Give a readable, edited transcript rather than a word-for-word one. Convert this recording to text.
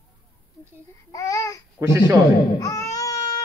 Kushishi obe.